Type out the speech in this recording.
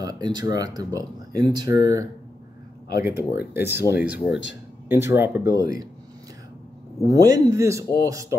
I'll get the word. It's one of these words. Interoperability. When this all started,